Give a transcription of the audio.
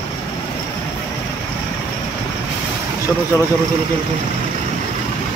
Chalo, chalo, chalo, chalo, chalo, chalo.